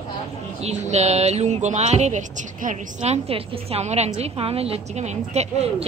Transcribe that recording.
il lungomare per cercare un ristorante perché stiamo morendo di fame e logicamente chi